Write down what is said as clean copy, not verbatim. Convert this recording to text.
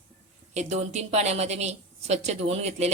हे 2-3 पाण्यामध्ये मी स्वच्छ धुवून घेतलेले.